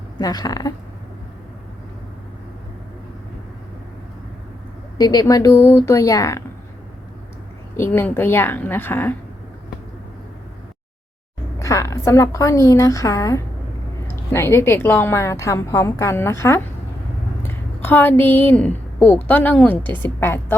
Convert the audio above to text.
นะคะ เด็กๆมาดูตัวอย่าง อีกหนึ่งตัวอย่างนะคะ ค่ะสำหรับข้อนี้นะคะ ไหนเด็กๆลองมาทำพร้อมกันนะคะ คอดีนปลูกต้นองุ่น 78 ต้น